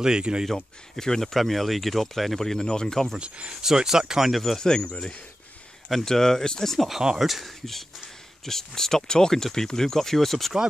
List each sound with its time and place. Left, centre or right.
0.0 s speech: right
0.6 s speech: centre
2.6 s speech: centre
3.2 s speech: right
3.6 s speech: centre
4.3 s speech: centre
4.6 s speech: centre
6.0 s speech: centre
6.9 s speech: centre
7.2 s speech: centre